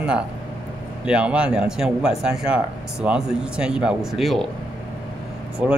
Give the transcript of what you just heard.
纳22,532，死亡是1156。佛罗。